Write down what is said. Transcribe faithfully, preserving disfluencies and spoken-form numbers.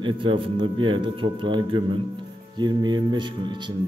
etrafında bir yerde toprağa gömün. yirmi yirmi beş gün içinde.